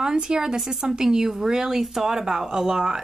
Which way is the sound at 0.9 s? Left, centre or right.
Right.